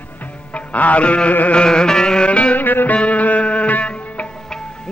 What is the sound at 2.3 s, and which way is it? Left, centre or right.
Music, left.